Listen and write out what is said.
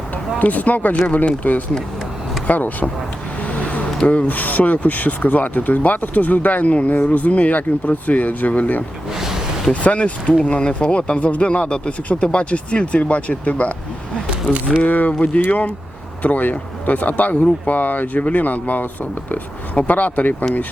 Тобто установка Javelin, то есть, ну, хороша. Що я хочу ще сказати? Тобто багато хто з людей, ну, не розуміє, як він працює, Джавелін. Тобто це не стугна, не фагот, там завжди треба. Тобто, якщо ти бачиш ціль, ціль бачить тебе. З водієм троє. Тобто, а так група Джавеліна два особи. Тобто, оператор і помічник.